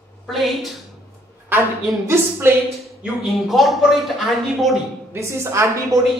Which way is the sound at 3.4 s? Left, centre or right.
Centre.